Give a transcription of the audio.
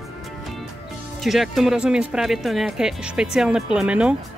Čiže ak tomu rozumiem správne, to je nejaké špeciálne plemeno.